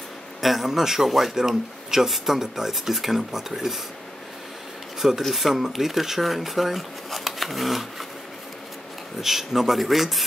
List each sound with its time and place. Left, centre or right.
0.4 s speech: centre
5.3 s speech: centre
9.2 s speech: centre